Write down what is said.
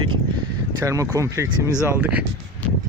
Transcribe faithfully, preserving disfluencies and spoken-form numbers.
Termokompleksimizi aldık.